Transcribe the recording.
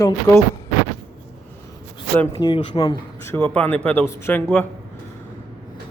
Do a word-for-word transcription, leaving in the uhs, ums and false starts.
Piątką. Wstępnie już mam przyłapany pedał sprzęgła.